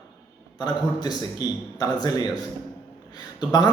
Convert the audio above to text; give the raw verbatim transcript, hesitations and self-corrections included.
তারা ঘুরতেছে কি, তারা জেলে আছে। তো বাংলাদেশ।